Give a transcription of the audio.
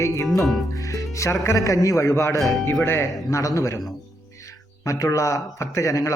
ഇന്നും ശർക്കര കഞ്ഞി വഴിപാട് ഇവിടെ നടന്നു വരുന്നു. മറ്റുള്ള ഭക്തജനങ്ങൾ.